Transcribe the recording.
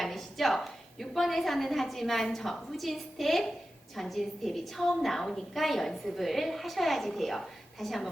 않으시죠? 6번에서는 하지만 후진 스텝, 전진 스텝이 처음 나오니까 연습을 하셔야지 돼요. 다시 한번.